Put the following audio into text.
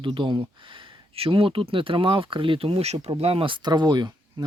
Додому. Чому тут не тримав крилі? Тому що проблема з травою.